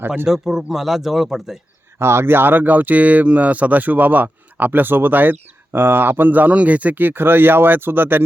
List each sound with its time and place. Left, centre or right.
0.3 s speech: centre
2.0 s speech: right